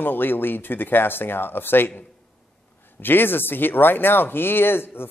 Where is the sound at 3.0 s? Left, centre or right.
Left.